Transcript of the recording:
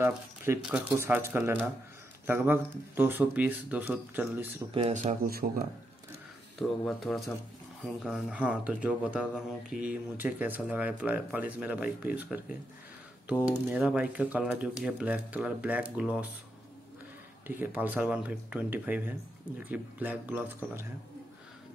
आप फ्लिपकार्ट को सर्च कर लेना, लगभग 220-240 रुपये ऐसा कुछ होगा। तो एक बार थोड़ा सा हम हाँ, तो जो बता रहा हूँ कि मुझे कैसा लगा है पॉलिश मेरा बाइक पे यूज़ करके। तो मेरा बाइक का कलर जो कि है black colour, black gloss, ठीक है, पल्सर 125 है जो कि black gloss colour है।